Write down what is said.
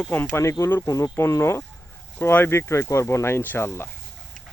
কোম্পানিগুলোর কোনো পণ্য ক্রয় বিক্রয় করব না ইনশাআল্লাহ।